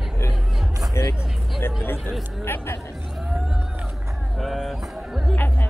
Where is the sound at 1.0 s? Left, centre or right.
Left.